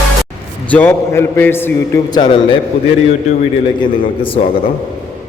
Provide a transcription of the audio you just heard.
Job helpers YouTube ചാനലിലെ പുതിയൊരു YouTube വീഡിയോയിലേക്ക് നിങ്ങൾക്ക് സ്വാഗതം.